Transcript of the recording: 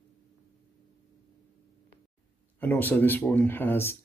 And also this one has